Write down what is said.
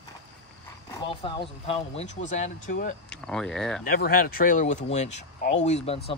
12,000 pound winch was added to it. Oh yeah. Never had a trailer with a winch. Always been something.